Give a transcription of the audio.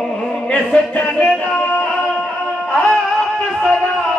इस चन दा आप।